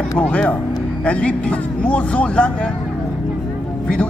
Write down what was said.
Temporär. Er liebt dich nur so lange, wie du